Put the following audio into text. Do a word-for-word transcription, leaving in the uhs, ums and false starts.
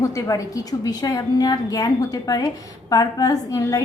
হতে পারে, কিছু বিষয় আপনার জ্ঞান হতে পারে। পারপাস।